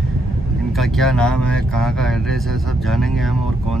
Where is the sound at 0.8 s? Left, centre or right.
Centre.